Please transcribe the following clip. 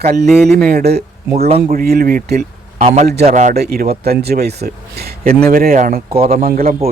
കല്ലേലിമേട് മുള്ളംകുഴിയിൽ വീട്ടിൽ അമൽ ജറാഡ് 25 വയസ്സ് എന്നിവരെയാണ് കോതമംഗലം